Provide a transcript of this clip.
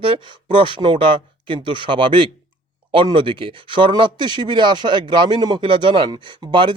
প্রশ্ন ওঠা কিন্তু স্বাভাবিক। অন্যদিকে শরণার্থী শিবিরে আসা এক গ্রামীণ মহিলা জানান, বাড়িতে।